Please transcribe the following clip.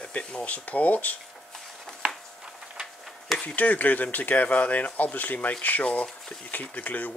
A bit more support. If you do glue them together, then obviously make sure that you keep the glue